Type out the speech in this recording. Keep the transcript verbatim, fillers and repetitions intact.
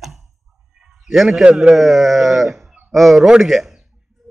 ಏನಕ್ಕೆ ಅಂದರೆ ರೋಡ್ಗೆ.